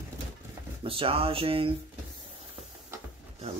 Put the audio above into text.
Massaging. That